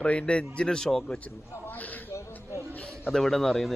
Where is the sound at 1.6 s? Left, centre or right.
Left.